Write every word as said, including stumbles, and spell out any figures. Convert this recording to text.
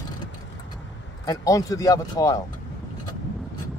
and onto the other tile.